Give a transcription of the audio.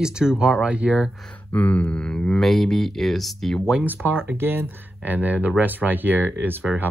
These two part right here, maybe is the wings part again, and then the rest right here is very hard.